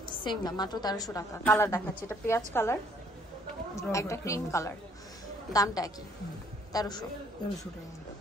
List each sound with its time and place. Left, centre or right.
0.1 s a woman's voice: centre